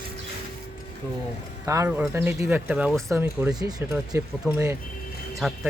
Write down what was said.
তো তার অল্টারনেটিভ একটা ব্যবস্থা আমি করেছি, সেটা হচ্ছে প্রথমে ছাদটা।